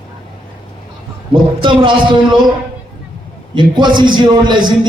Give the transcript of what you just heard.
మొత్తం రాష్ట్రంలో ఎక్కువ సీసీ రోడ్లు వేసింది.